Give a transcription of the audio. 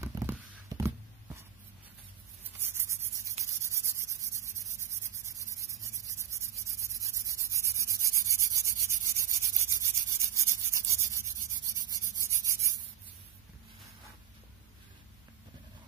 (no speech)